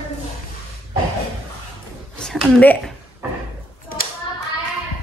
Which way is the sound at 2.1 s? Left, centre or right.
Centre.